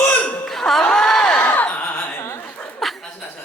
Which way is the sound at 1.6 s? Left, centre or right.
Left.